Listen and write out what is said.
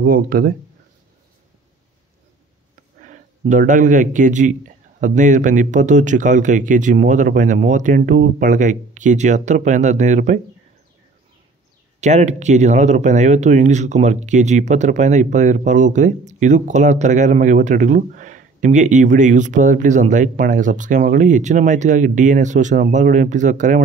ಹೋಗ್ತದೆ. ದೊಡ್ಡ ಹಾಗಲಕಾಯಿ ಕೆಜಿ 15 ರೂಪಾಯಿಂದ 20, ಚಿಕ್ಕ ಹಾಗಲಕಾಯಿ ಕೆಜಿ 30 ರೂಪಾಯಿಂದ 38, ಪಳಕಾಯಿ ಕೆಜಿ 10 ರೂಪಾಯಿಂದ 15 ರೂಪಾಯಿ, ಕ್ಯಾರೆಟ್ ಕೆಜಿ 40 ರೂಪಾಯಿಂದ 50, English cucumber KG 20 ರೂಪಾಯಿಂದ 25 ರೂಪಾಯಿವರೆಗೂ ಹೋಗ್ತದೆ. ಇದು ಕೋಲಾರ ತರಕಾರಿ ಮಾರ್ಕೆಟ್ ಇವತ್ತು ರೇಟ್ಗಳು. ನಿಮಗೆ ಈ ವಿಡಿಯೋ ಯೂಸ್ಫುಲ್ ಆದರೆ ಪ್ಲೀಸ್ ಒಂದು ಲೈಕ್ ಮಾಡಿ, ಸಬ್ಸ್ಕ್ರೈಬ್ ಮಾಡಿ. ಹೆಚ್ಚಿನ ಮಾಹಿತಿಗಾಗಿ DNS social ನಂಬರ್ಗಳು ಪ್ಲೀಸ್ ಕರೆ ಮಾಡಿ.